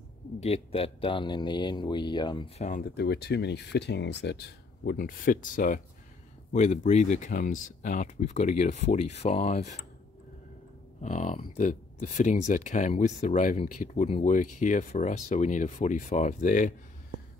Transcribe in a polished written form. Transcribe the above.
Get that done. In the end, we found that there were too many fittings that wouldn't fit, so where the breather comes out, we've got to get a 45. The fittings that came with the Raven kit wouldn't work here for us, so we need a 45 there.